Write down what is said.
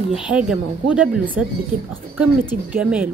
حاجة موجودة، بلوزات بتبقى في قمة الجمال.